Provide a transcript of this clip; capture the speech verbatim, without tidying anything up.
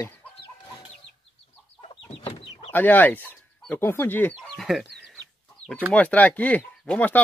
Aliás, eu confundi. Vou te mostrar aqui. Vou mostrar.